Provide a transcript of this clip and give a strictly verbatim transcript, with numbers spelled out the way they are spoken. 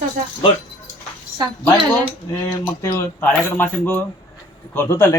Good. सांग. Bye गो, ए, मग ते ताळ्याकडे मातशें गो करतो.